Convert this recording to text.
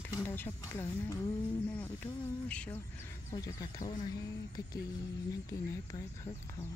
Thun đâu sắp lỡ nó nó ở đó sao ôi giờ cả thô nó hết cái kỳ nên kỳ này phải khớp khó.